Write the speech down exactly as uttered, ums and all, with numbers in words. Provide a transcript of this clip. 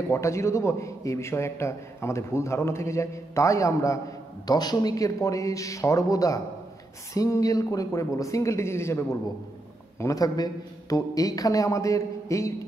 কটা জিরো দেবো, এই বিষয়ে একটা আমাদের ভুল ধারণা থেকে যায়। তাই আমরা দশমিকের পরে সর্বদা সিঙ্গেল করে করে বলবো, সিঙ্গেল ডিজিট হিসেবে বলবো, মনে থাকবে। তো এইখানে আমাদের এই।